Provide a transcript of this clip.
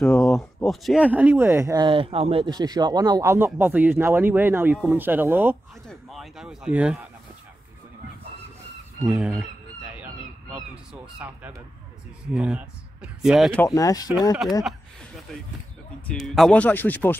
So, but yeah, anyway, I'll make this a short one. I'll not bother you now anyway, now you've come and said hello. I don't mind. I always like going out and having a chat with people anyway. Yeah. At the end of the day, I mean, welcome to sort of South Devon. This is Totnes. Yeah, Totnes, yeah. Nothing too. I was actually supposed